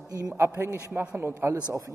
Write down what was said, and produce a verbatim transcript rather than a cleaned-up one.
ihm abhängig machen und alles auf